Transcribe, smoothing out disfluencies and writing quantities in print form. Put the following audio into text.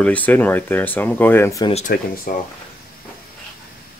Really sitting right there, so I'm gonna go ahead and finish taking this off.